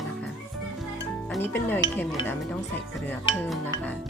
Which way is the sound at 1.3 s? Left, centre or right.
Centre.